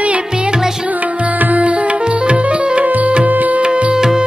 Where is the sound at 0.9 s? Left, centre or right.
Right.